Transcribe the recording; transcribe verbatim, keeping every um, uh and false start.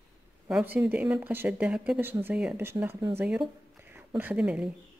وعاوتاني دائما نبقى شاده هكا باش نزير، باش ناخذ نزيرو ونخدم عليه.